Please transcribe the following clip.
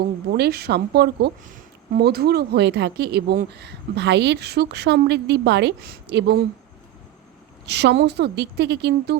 বোনের সম্পর্ক মধুর হয়ে থাকে এবং ভাইয়ের সুখ সমৃদ্ধি বাড়ে এবং সমস্ত দিক থেকে কিন্তু।